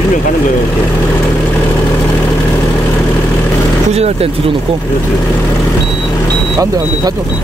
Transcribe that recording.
밀면 가는 거예요, 이렇게. 후진할 땐 뒤로 놓고? 그렇지. 안 돼, 안 돼. 가져.